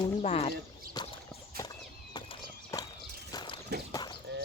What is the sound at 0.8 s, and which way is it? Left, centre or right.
Whip, right.